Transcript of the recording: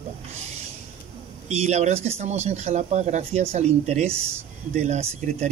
Y la verdad es que estamos en Jalapa gracias al interés de la Secretaría.